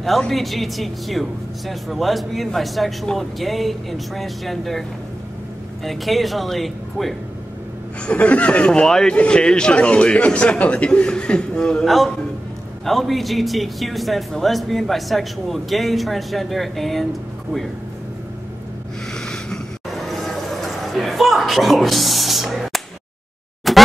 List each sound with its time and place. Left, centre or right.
0.3 s a man's voice: centre
5.9 s a man's voice: centre
8.0 s a man's voice: centre
19.1 s vehicle: centre
23.7 s scratch: centre